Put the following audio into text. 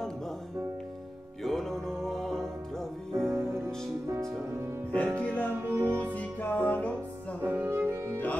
Mai, io non ho altra via d'uscita. Perché la musica lo sai.